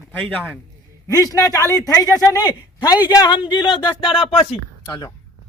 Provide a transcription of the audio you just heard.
થઈ જાય. 20 ના 40 થઈ જશે નહીં, થઈ જાય સમજી લો 10 દાડા પછી. ચાલો.